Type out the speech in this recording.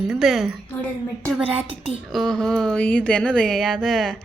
ಇದು? Nodal metro ಬರಾತೈತಿ. ಓಹೋ, ಇದೇನದು ಯಾವ್ದು?